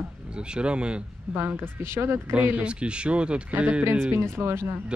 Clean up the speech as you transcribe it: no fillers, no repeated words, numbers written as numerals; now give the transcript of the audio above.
За вчера мы банковский счет открыли. Банковский счет открыли. Это, в принципе, несложно.